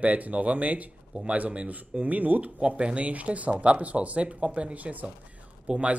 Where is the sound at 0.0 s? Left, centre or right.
Right.